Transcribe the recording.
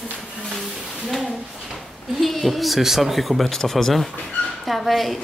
Você sabe o que que o Beto tá fazendo? Tava.